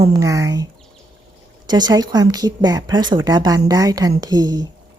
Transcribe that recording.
มงาย จะใช้ความคิดแบบพระโสดาบันได้ทันที